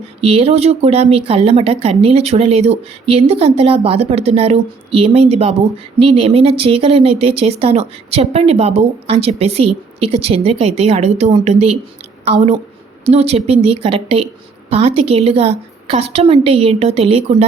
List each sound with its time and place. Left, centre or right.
0.2 s speech: right